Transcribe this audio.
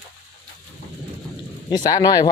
มีสาน้อยพ